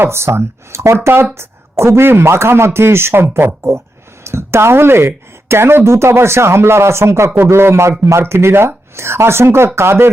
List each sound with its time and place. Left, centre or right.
0.0 s speech: right